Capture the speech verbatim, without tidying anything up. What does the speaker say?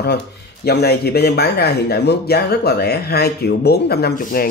Thôi. Dòng này thì bên em bán ra hiện tại mức giá rất là rẻ, hai triệu bốn trăm năm mươi ngàn.